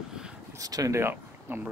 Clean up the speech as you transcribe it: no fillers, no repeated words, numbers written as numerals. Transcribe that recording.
It's turned out. I'm